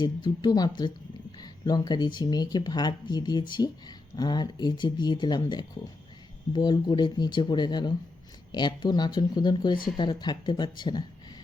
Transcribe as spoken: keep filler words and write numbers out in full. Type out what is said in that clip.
দুটো মাত্র লঙ্কা দিয়েছি, মেয়েকে ভাত দিয়ে দিয়েছি। আর এই যে দিয়ে দিলাম, দেখো বল গড়ে নিচে পড়ে গেল। এত নাচন কুদন করেছে তারা থাকতে পারছে না।